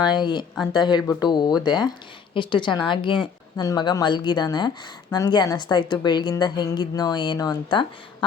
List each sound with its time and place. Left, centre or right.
0.0 s a woman's voice: centre